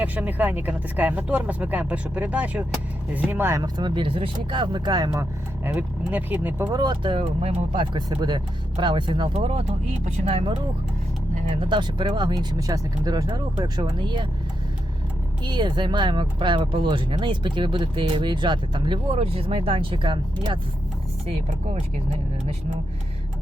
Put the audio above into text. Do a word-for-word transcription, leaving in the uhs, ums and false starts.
Якщо механіка, натискаємо на тормоз, вмикаємо першу передачу, знімаємо автомобіль з ручника, вмикаємо е, вип- необхідний поворот. Е, В моєму випадку це буде правий сигнал повороту, і починаємо рух, е, надавши перевагу іншим учасникам дорожнього руху, якщо вони є. І займаємо праве положення. На іспиті ви будете виїжджати там ліворуч з майданчика. Я з цієї парковочки почну.